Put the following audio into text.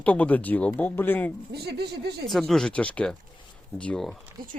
То буде діло, бо, блін, Біжи, біжи, біжи. Це дуже тяжке діло. Ти чо?